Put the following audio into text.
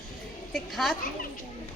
ते खात.